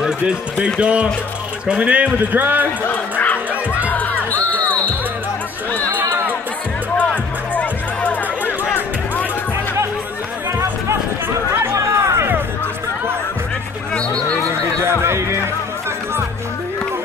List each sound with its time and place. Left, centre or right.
0.0 s a man's voice: centre
2.1 s a man's voice: right
3.9 s music: left
5.9 s run: right
7.0 s music: left
11.7 s music: right
13.9 s a sound: centre
14.8 s music: right